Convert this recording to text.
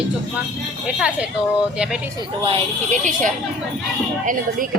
ચોકમાં બેઠા છે, તો ત્યાં બેઠી છે જોવા, એની બેઠી છે, એને તો બીક.